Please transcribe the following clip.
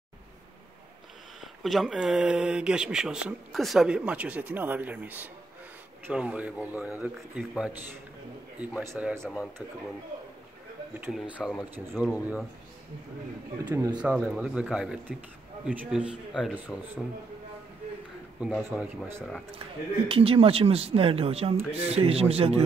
Hocam geçmiş olsun. Kısa bir maç özetini alabilir miyiz? Çorum voleybolda oynadık. İlk maçlar her zaman takımın bütünlüğünü sağlamak için zor oluyor. Bütünlüğü sağlayamadık ve kaybettik. 3-1, hayırlısı olsun. Bundan sonraki maçlar artık. İkinci maçımız nerede hocam? Seyircimize maçımız.